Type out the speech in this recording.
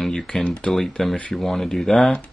You can delete them if you want to do that.